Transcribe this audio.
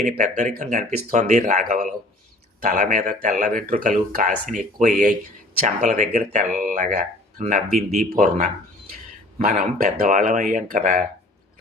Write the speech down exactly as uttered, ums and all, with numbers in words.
పెద్దరికం కనిపిస్తోంది రాఘవలో. తల మీద తెల్ల వెంట్రుకలు కాసిన ఎక్కువయ్యాయి. చెంపల దగ్గర తెల్లగా నవ్వింది పూర్ణ. మనం పెద్దవాళ్ళం అయ్యాం కదా.